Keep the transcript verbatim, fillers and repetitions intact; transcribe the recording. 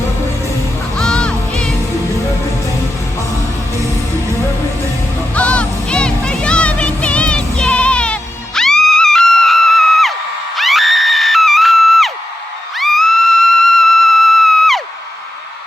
All in All in for your everything, yeah.